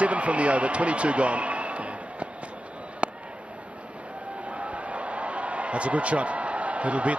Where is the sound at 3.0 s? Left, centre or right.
Right.